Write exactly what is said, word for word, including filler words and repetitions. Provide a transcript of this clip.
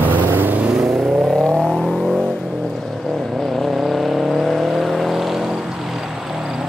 (no speech)